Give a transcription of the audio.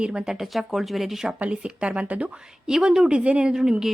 ಇರುವಂಥ touch of gold jewellery ಶಾಪಲ್ಲಿ ಸಿಗ್ತಾ ಇರುವಂಥದ್ದು. ಈ ಒಂದು ಡಿಸೈನ್ ಏನಾದರೂ ನಿಮಗೆ.